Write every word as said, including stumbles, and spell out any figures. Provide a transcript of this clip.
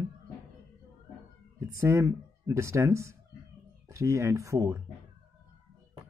With same distance three and four.